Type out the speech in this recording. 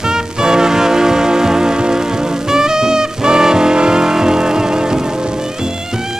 (no speech)